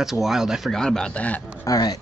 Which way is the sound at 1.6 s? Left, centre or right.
Left.